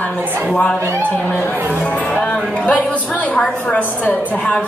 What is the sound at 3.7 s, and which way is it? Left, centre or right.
Speech, left.